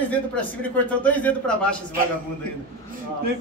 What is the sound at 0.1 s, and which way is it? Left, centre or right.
A man's voice, centre.